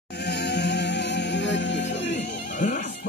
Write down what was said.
Не годится.